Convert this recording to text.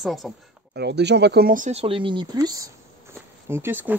Ça ensemble. Alors déjà, on va commencer sur les mini plus. Donc qu'est-ce qu'on